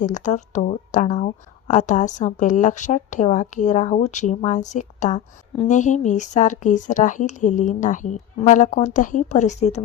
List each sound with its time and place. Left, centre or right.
0.0 s speech: left